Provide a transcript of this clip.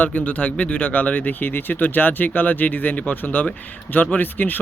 কিন্তু থাকবে, দুইটা কালারই দেখিয়ে দিচ্ছি। তো যার যে কালার যে ডিজাইনটি পছন্দ হবে ঝটপট স্ক্রিনশট।